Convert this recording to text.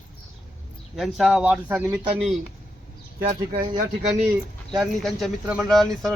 यांच्या वाढदिवसानिमित्ताने या ठिकाणी त्यांनी त्यांच्या मित्रमंडळांनी सर्व.